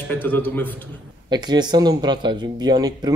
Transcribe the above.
Espectador do meu futuro. A criação de um protótipo biónico.